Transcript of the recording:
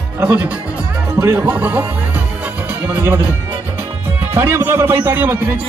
रखो जी, पकड़िए, रखो, आप रखो। ये मत, ये मत। ताड़ियां बजाओ पर भाई, ताड़ियां बजनी चाहिए।